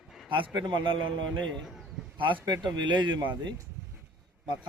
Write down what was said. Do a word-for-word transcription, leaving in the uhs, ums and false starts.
Hospital మండలంలోని hospital village మాది. మా.